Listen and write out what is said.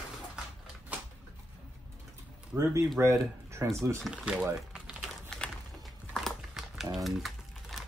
Ruby red translucent PLA. And